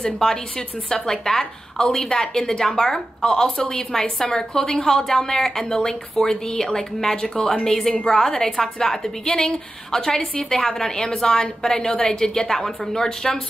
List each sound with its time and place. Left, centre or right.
0.0 s speech: centre